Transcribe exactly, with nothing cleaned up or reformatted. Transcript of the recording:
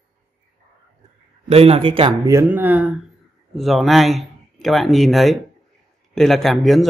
Đây là cái cảm biến dò lai, các bạn nhìn thấy. Đây là cảm biến.